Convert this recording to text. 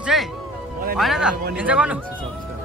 चाहिँ होइन त, हुन्छ गर्नु।